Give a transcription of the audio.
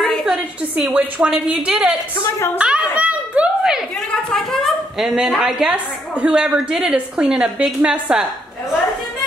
Footage to see which one of you did it. Come on, Caleb. I'm not going. You gonna go outside, Caleb? And then I guess whoever did it is cleaning a big mess up. It wasn't me.